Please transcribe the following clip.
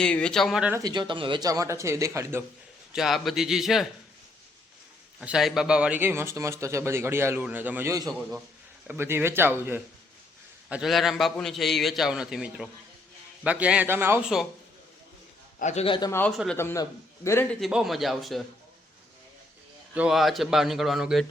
વેચાવા માટે નથી, જો તમને વેચવા માટે છે એ દેખાડી દઉં. જો આ બધી જે છે, આ સાંઈ બાબા વાળી કેવી મસ્ત મસ્ત છે બધી ઘડિયાળો ને તમે જોઈ શકો છો, એ બધી વેચાવું છે. આ જલારામ બાપુની છે, એ વેચાવ નથી મિત્રો. બાકી અહીંયા તમે આવશો, આ જગ્યાએ તમે આવશો એટલે તમને ગેરંટીથી બહુ મજા આવશે. જો આ છે બહાર નીકળવાનો ગેટ.